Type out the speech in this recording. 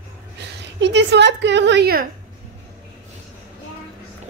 Иди, сладкая моя.